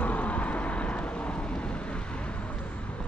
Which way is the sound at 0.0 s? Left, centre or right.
Left.